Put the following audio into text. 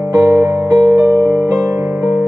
(no speech)